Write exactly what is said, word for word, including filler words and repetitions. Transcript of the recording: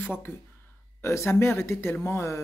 Fois que euh, sa mère était tellement... Euh,